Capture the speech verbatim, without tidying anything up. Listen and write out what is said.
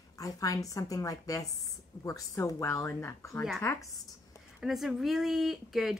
I find something like this works so well in that context. Yeah. And there's a really good